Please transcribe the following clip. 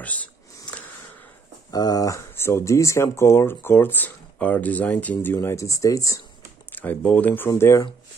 So these hemp cords are designed in the United States. I bought them from there.